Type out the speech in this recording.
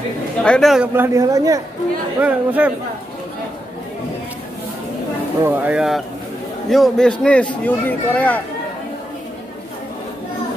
Ayo dah belah di halanya. Nah, Mas. Oh, aya yuk bisnis Yubi Korea.